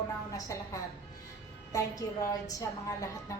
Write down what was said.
Una-una sa lahat. Thank you, Lord, sa mga lahat ng